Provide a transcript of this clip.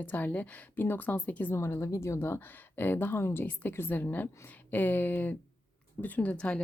Yeterli. 1098 numaralı videoda daha önce istek üzerine bütün detayları